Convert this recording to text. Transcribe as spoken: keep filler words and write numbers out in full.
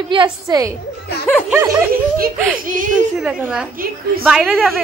আসছে, কি খুশি দেখো না, বাইরে যাবে।